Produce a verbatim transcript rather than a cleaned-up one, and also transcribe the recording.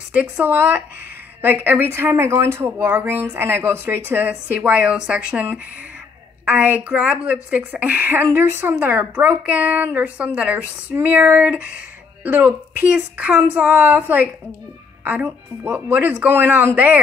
Sticks a lot. Like every time I go into a Walgreens and I go straight to the C Y O section, I grab lipsticks and there's some that are broken, there's some that are smeared, little piece comes off, like I don't, what, what is going on there?